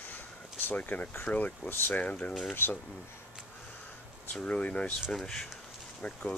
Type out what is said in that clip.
It's like an acrylic with sand in it or something. It's a really nice finish. That goes